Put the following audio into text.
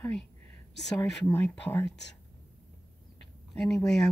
Sorry for my part. Anyway, I